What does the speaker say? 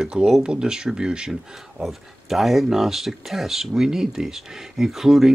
The global distribution of diagnostic tests. We need these, including